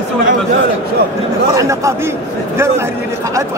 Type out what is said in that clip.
الفرع النقابي داروا معنا لقاءات.